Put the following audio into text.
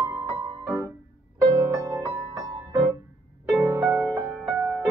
(no speech)